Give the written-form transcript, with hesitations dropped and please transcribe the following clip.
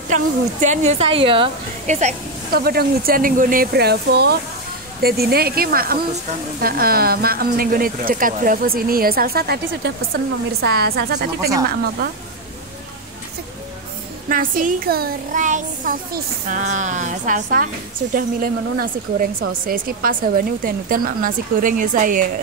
Kebedeng hujan ya saya. Ya saya kebedeng hujan ning gone Bravo. Dadine iki maem, heeh, maem ning gone dekat Bravo sini ya. Salsa tadi sudah pesen, pemirsa. Salsa tadi pengen maem apa? Nasi goreng sosis. Ah, Salsa sudah milih menu nasi goreng sosis. Ki pas hawane udan-udan maem nasi goreng ya saya.